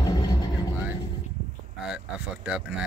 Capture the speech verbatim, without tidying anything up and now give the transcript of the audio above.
Not gonna lie, I, I fucked up and I